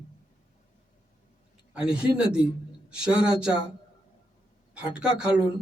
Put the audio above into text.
आणि ही नदी शहराच्या फाटकाखालून.